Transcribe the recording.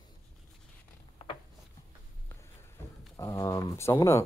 So I'm gonna